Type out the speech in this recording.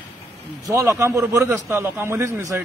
जो लोकां बरोबरच आसता, लोकां मदींच मिसळटा.